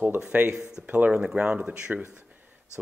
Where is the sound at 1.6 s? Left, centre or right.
Centre.